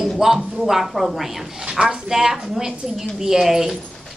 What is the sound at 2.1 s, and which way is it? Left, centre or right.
Speech, centre.